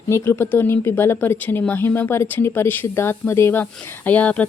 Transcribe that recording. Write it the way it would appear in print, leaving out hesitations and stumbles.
నీ కృపతో నింపి బలపరచండి, మహిమపరచండి పరిశుద్ధాత్మదేవ. అయా.